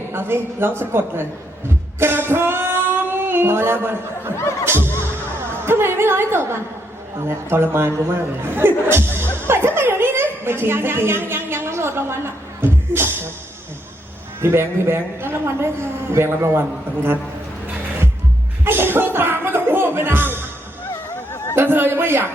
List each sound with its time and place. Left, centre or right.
0.1 s a man's voice: right
2.0 s singing: right
5.6 s a man's voice: right
14.4 s a man's voice: right
18.6 s music: right
20.9 s a sound: left
21.5 s a man's voice: right